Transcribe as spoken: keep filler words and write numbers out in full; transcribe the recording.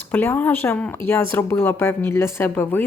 Пляжем. Я зробила певні для себе.